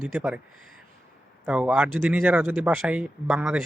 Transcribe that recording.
দিতে পারে। তো আর যদি নিজেরা যদি বাসায় বাংলাদেশ।